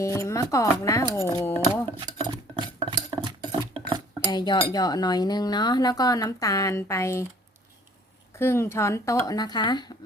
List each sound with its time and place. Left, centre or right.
0.0 s speech: centre
2.6 s dishes: centre
4.3 s speech: centre
8.4 s speech: centre